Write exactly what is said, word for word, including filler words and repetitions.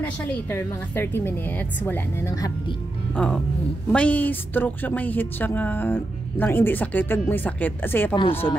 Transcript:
Na siya later, mga thirty minutes, wala na ng hapdi. Oo. Mm. May stroke siya, may hit siya nga nang hindi sakit, kag may sakit. Sa iya pamulso na.